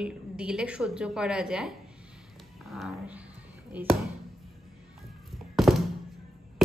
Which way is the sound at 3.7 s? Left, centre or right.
Centre.